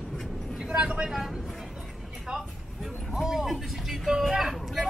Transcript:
Sigurado kayo na si Chito? Oo. Hindi si Chito. Problema.